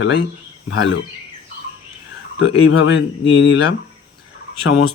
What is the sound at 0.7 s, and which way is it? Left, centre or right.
Speech, left.